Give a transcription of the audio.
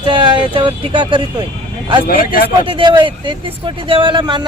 याच्यावर टीका करीतोय. आज 33 कोटी देव आहेत, 33 कोटी देवाला मानणार.